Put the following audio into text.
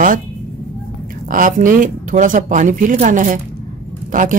आपने थोड़ा सा पानी फिर लगाना है ताकि।